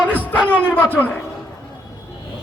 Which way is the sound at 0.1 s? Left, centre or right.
Left.